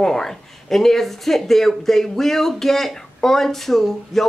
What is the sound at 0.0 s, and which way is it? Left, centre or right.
Speech, centre.